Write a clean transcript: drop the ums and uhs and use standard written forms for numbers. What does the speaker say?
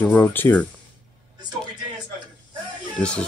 Rotier. This is